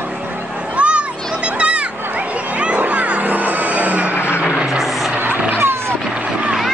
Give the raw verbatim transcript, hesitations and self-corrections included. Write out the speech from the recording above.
Whoa, it's coming back!